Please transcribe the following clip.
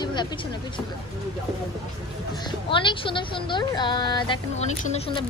পিছনে পিছনে অনেক সুন্দর সুন্দর, দেখেন অনেক সুন্দর সুন্দর।